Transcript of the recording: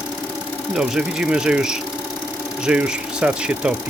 Dobrze, widzimy, że już wsad się topi.